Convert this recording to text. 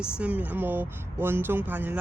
뭐 원종 바닐라.